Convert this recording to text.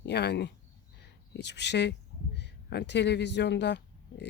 Yani hiçbir şey. Hani televizyonda.